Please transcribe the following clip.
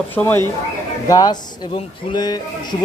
সবসময় গাছ এবং ফুলে।